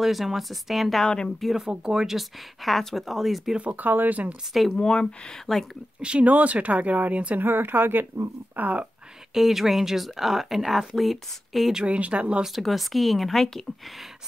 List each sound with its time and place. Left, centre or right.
0.0 s speech: centre
1.0 s speech: centre
1.4 s speech: centre
3.5 s speech: right
4.7 s speech: centre
5.5 s speech: centre
5.9 s speech: right
6.2 s speech: right
7.4 s speech: right
8.5 s speech: right
9.3 s speech: centre
11.8 s speech: right
12.5 s speech: centre